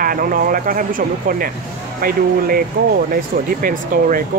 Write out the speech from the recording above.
น้องๆ แล้วก็ท่านผู้ชมทุกคนเนี่ย ไปดูเลโก้ในส่วนที่เป็น Store Lego.